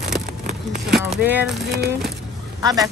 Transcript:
Qui sono verdi. Vabbè.